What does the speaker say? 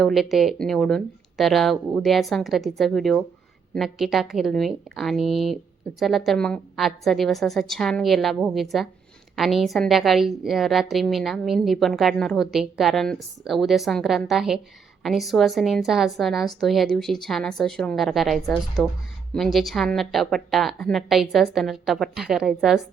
ठेवले ते निवडून. तर उद्या संक्रांतीचा व्हिडिओ नक्की टाकेल मी. आणि चला तर मग आजचा दिवस असा छान गेला भोगीचा. आणि संध्याकाळी रात्री मी ना मेहंदी पण काढणार होते, कारण उद्या संक्रांत आहे आणि सुवासिनींचा हा सण असतो. ह्या दिवशी छान असा शृंगार करायचा असतो, म्हणजे छान नट्टापट्टा नटायचं असतं, नट्टापट्टा करायचा असतो.